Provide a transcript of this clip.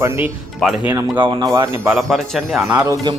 బలహీనంగా ఉన్న వారిని బలపరచండి. అనారోగ్యం.